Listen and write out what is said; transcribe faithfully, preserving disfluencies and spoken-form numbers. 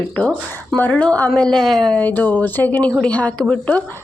ಬಿಟ್ಟು ಮರಳು, ಆಮೇಲೆ ಇದು ಸೆಗಣಿ ಹುಡಿ ಹಾಕಿಬಿಟ್ಟು.